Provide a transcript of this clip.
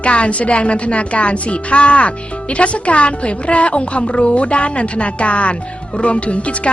การแสดงนันทนาการ 4 ภาค นิทรรศการเผยแพร่องค์ความรู้ด้านนันทนาการ รวมถึงกิจกรรม